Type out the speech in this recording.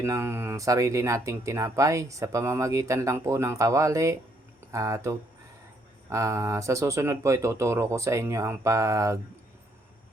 Ng sarili nating tinapay sa pamamagitan lang po ng kawali. Sa susunod po, ituturo ko sa inyo ang pag